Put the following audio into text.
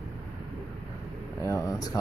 Yeah, that's